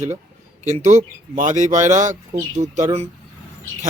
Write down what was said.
কিন্তু মাদি পায়রা খুব দুর্দারুণ।